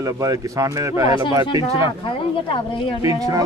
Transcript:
लब्भा दे, किसानें दे पैसे लब्भा दे, पिंशनां।